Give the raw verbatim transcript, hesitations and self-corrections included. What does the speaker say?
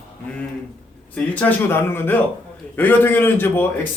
음, 그래서 일 차식으로 나누는 건데요. 여기 같은 경우는 이제 뭐 x.